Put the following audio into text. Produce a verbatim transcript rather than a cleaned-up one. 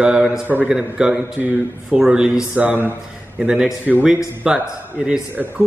And it's probably gonna go into full release um, in the next few weeks, but it is a cool